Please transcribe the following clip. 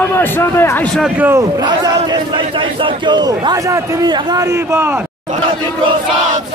अब समय आइसक्यो, राजा देशलाई चाहिसक्यो, राजा तिमी अगाडि बढ। तिम्रो साथ।